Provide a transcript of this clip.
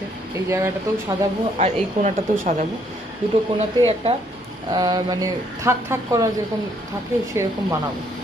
এই জায়গাটাতেও সাজাবো আর এই কোনাটাতেও সাজাবো। দুটো কোনাতেই একটা মানে থাক থাক করা যেরকম থাকে সেরকম বানাবো।